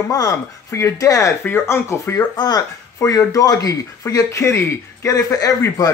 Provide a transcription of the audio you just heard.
Mom, for your dad, for your uncle, for your aunt, for your doggy, for your kitty. Get it for everybody.